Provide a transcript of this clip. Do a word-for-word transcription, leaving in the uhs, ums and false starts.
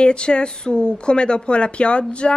Invece su Come dopo la pioggia.